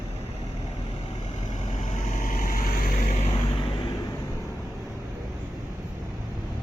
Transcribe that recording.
(no speech)